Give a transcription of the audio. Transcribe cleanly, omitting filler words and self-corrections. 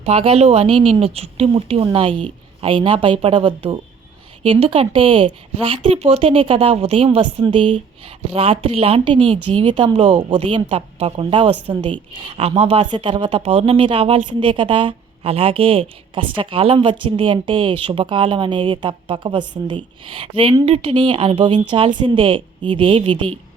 పగలు అని నిన్ను చుట్టుముట్టి ఉన్నాయి. అయినా భయపడవద్దు. ఎందుకంటే రాత్రి పోతేనే కదా ఉదయం వస్తుంది. రాత్రి లాంటి నీ జీవితంలో ఉదయం తప్పకుండా వస్తుంది. అమావాస్య తర్వాత పౌర్ణమి రావాల్సిందే కదా. అలాగే కష్టకాలం వచ్చింది అంటే శుభకాలం అనేది తప్పక వస్తుంది. రెండిటిని అనుభవించాల్సిందే, ఇదే విధి.